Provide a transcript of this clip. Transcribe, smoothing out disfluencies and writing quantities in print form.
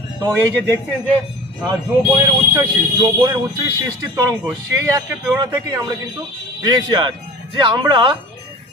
তো এই যে দেখছেন যে যৌবনের উচ্ছ্বাসী সৃষ্টির তরঙ্গ, সেই একটা প্রেরণা থেকেই আমরা কিন্তু পেয়েছি আজ যে আমরা।